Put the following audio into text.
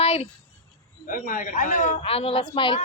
Smile. Anula smile.